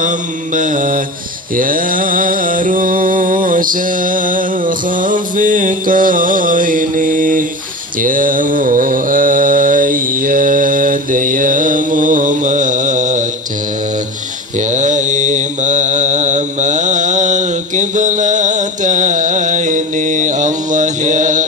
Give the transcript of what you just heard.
Ya Arusal Khafiqaini, ya Muayyad, ya Mumattad, ya Imam al-Qiblataini. Allah ya.